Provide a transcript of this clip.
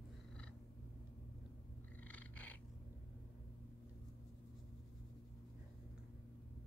(no speech)